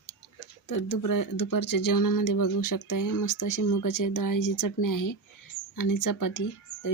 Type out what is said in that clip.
तर दुपारच्या जेवणामध्ये बघू शकताय, मस्त अशी मुगाच्या डाळीची चटणी आहे आणि चपाती. तर.